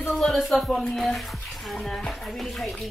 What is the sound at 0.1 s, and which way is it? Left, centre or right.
Speech, centre.